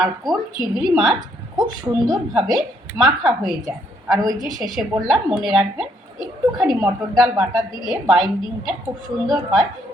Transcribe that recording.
নারকোল চিংড়ি মাছ খুব সুন্দরভাবে মাখা হয়ে যায়। আর ওই যে শেষে বললাম, মনে রাখবেন একটুখানি মটর ডাল বাটা দিলে বাইন্ডিংটা খুব সুন্দর হয়।